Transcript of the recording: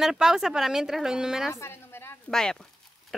Poner pausa para mientras lo enumeras. Para enumerarlo. Vaya pues.